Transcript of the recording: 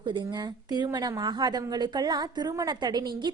போகுதுங்க. திருமணம் ஆகாதவங்களுக்கெல்லாம் திருமண தடை நீங்கி.